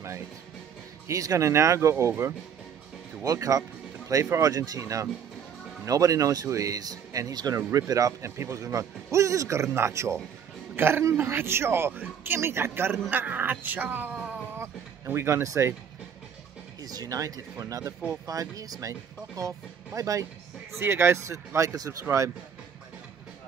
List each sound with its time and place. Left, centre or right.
1.0 s speech: right
3.3 s speech: right
4.1 s speech: right
8.4 s speech: right
10.8 s speech: right
13.1 s speech: right
14.6 s speech: right
16.8 s speech: right
18.2 s speech: right
20.8 s speech: right